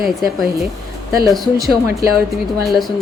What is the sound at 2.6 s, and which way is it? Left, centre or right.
Speech, centre.